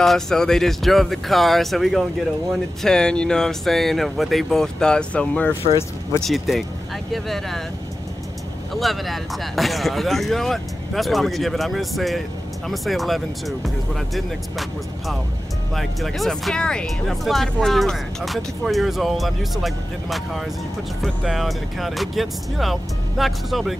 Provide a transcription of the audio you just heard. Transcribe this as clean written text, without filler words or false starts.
So they just drove the car, so we gonna get a 1 to 10, you know what I'm saying, of what they both thought. So Murph first, what you think? I give it a 11 out of 10. Yeah, you know what? That's what I'm gonna give it. I'm gonna say 11 too, because what I didn't expect was the power. Like I said, it was scary. It was a lot of power. I'm 54 years old. I'm used to like getting in my cars and you put your foot down and it gets, you know, not slow, but it